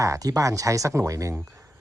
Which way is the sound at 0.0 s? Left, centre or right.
Right.